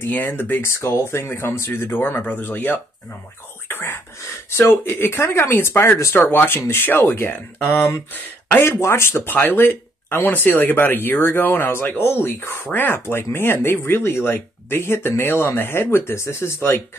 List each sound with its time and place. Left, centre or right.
0.0 s speech: left
0.7 s speech: left
3.6 s whispering: left
4.2 s speech: left